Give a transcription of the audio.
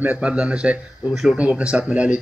में एतमाद लाना चाहे तो वो लोटों को अपने साथ मिला लेती।